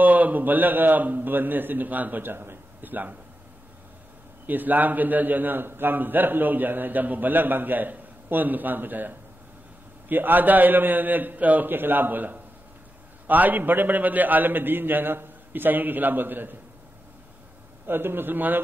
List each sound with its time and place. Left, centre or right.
0.0 s a man's voice: right
4.5 s a man's voice: right
17.8 s a man's voice: right